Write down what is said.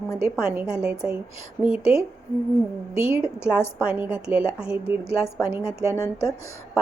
मध्ये पाणी घालायचं आहे. मी इथे 1.5 ग्लास पाणी घातलेलं आहे. 1.5 ग्लास पाणी घातल्यानंतर.